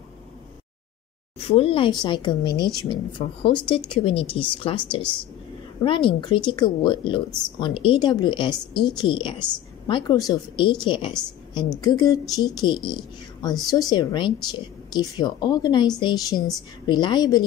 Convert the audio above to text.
Full lifecycle management for hosted Kubernetes clusters. Running critical workloads on AWS EKS, Microsoft AKS, and Google GKE on SocialRancher give your organizations reliability.